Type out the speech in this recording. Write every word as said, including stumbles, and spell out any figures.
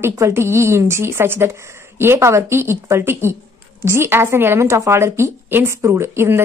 Equal to E in G such that A power P equal to E. G has an element of order P, hence proved. இந்த.